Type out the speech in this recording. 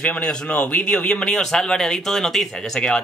Bienvenidos a un nuevo vídeo, bienvenidos al variadito de noticias. Ya sé que lleva